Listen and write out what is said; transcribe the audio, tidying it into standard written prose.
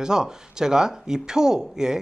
그래서 제가 이 표에